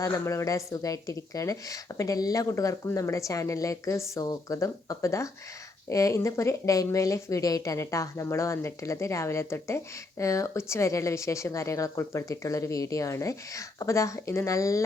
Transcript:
നമ്മളിവിടെ സുഖമായിട്ടിരിക്കുകയാണ്. അപ്പോൾ എന്റെ എല്ലാ കൂട്ടുകാർക്കും നമ്മുടെ ചാനലിലേക്ക് സ്വാഗതം. അപ്പോൾ ഇതാ ഇന്നിപ്പോൾ ഒരു day in my life video ആയിട്ടാണ് കേട്ടോ നമ്മൾ വന്നിട്ടുള്ളത്. രാവിലെ തൊട്ട് ഉച്ച വരെയുള്ള വിശേഷവും കാര്യങ്ങളൊക്കെ ഉൾപ്പെടുത്തിയിട്ടുള്ളൊരു വീഡിയോ ആണ്. അപ്പോൾ ഇതാ ഇന്ന് നല്ല